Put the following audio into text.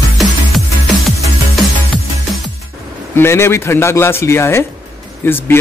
मैंने अभी ठंडा ग्लास लिया है इस बियर।